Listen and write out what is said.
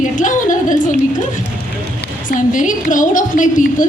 ఎట్లా ఉన్నారో తెలుసా మీకు? So I'm very proud of my people.